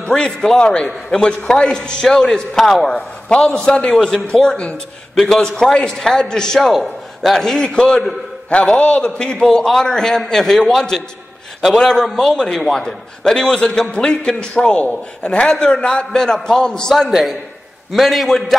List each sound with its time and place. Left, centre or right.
0.0 s a man's voice: centre
5.1 s a man's voice: centre
8.5 s a man's voice: centre
16.9 s a man's voice: centre